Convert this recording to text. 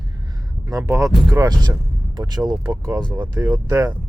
Набагато краще почало показувати. І от де.